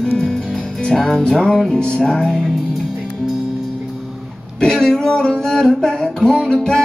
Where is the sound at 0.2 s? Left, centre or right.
Centre.